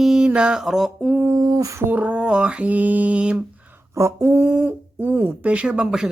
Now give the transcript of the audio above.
রউফুর রহিম। র উ উ পেশের বাম পাশে।